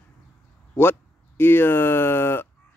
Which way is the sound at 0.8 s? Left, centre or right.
Left.